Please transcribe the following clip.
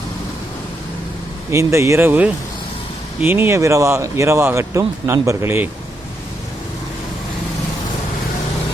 இந்த இரவு இனிய இரவாகட்டும் நண்பர்களே.